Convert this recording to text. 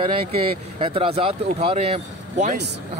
रहे हैं कि एतराज़ात उठा रहे हैं पॉइंट्स।